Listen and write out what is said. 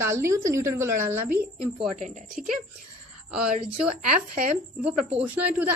डालनी हो तो न्यूटन को लॉ डालना भी इंपॉर्टेंट है, ठीक है। और जो F है वो proportional to the